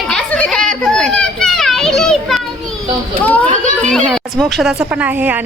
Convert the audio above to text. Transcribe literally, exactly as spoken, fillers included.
आज मोक्षदाचं पण आहे. आणि.